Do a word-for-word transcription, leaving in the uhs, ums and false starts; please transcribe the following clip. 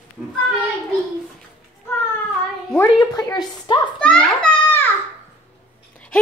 Babies. Bye. Where do you put your stuff? Do you know? Baba!